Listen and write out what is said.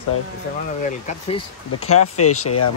Es hermano del catfish. The catfish se llama.